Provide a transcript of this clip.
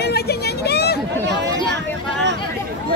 Lu aja nyanyi deh.